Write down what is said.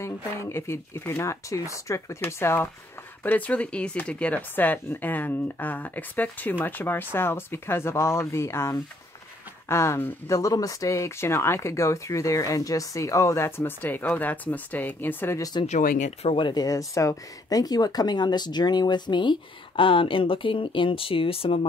Thing if you're not too strict with yourself. But it's really easy to get upset and expect too much of ourselves because of all of the little mistakes. You know, I could go through there and just see, oh, that's a mistake. Oh, that's a mistake, instead of just enjoying it for what it is. So thank you for coming on this journey with me in looking into some of my